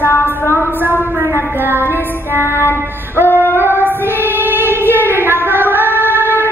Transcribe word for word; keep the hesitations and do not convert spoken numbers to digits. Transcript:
Stars from somewhere in Afghanistan. Oh, sing, children of the world.